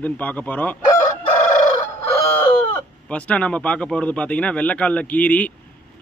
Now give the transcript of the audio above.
பார்க்க போகிறோம். ஃபஸ்ட்டாக நம்ம பார்க்க போகிறது பார்த்தீங்கன்னா வெள்ளைக்காலில் கீரி.